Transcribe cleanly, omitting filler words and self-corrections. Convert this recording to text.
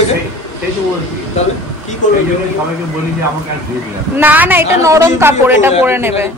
সেই তো বলছি। তাহলে কি করবে? সবাইকে বলি যে আমাকে আর ধুয়ে দিলাম। না না, এটা নরম কাপড়, এটা পরে নেবে।